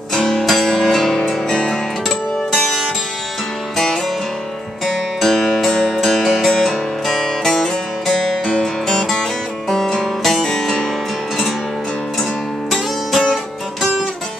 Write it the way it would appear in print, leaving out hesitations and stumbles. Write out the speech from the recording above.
(no speech)